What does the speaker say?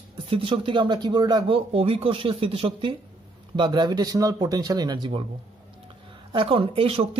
স্থিতিশক্তিকে আমরা কি বলে ডাকবো? অভিকর্ষীয় স্থিতিশক্তি বা gravitational potential energy বলবো। এখন এই শক্তি